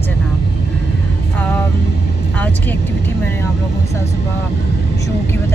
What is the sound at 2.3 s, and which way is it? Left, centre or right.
Speech, centre.